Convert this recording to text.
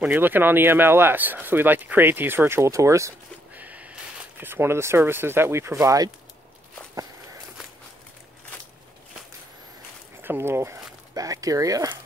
When you're looking on the MLS. So we like to create these virtual tours. Just one of the services that we provide. Come a little back area.